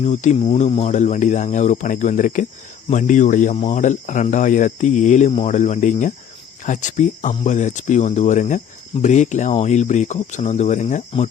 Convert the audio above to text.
503 model வண்டி தாங்க விற்பனைக்கு வந்திருக்கு. வண்டியுடைய மாடல் 2007 மாடல் வண்டிங்க. HP 50 HP வந்து வருங்க. பிரேக்கில் oil break option வந்து வருங்க.